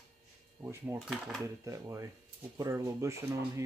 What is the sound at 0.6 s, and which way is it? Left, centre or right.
Speech, centre.